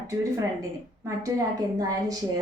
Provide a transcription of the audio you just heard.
മറ്റൊരു ഫ്രണ്ടിന്, മറ്റൊരാൾക്ക് എന്തായാലും ഷെയർ.